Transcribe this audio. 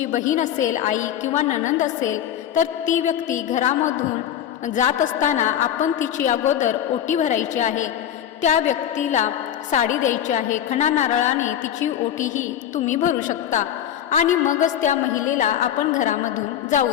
बहीण असेल, आई किंवा नणंद असेल, तर ती व्यक्ती घरामधून जात असताना आपण तिची अगोदर ओटी भरायची आहे. त्या व्यक्तीला साडी द्यायची आहे. खणा नारळाने तिची ओटीही तुम्ही भरू शकता आणि मगच त्या महिलेला आपण घरामधून जाऊ.